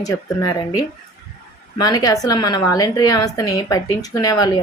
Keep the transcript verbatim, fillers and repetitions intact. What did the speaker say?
చెప్తున్నారండి. మనకి అసలు మన వాలంటరీ వ్యవస్థని పట్టించుకునే వాళ్ళు.